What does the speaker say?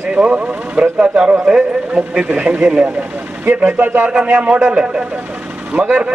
को भ्रष्टाचारों से मुक्ति दिलाएंगे। नया ये भ्रष्टाचार का नया मॉडल है, मगर।